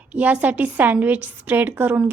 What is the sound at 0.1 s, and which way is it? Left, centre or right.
A woman's voice, right.